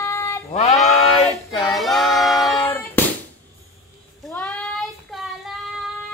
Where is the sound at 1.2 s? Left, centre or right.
Centre.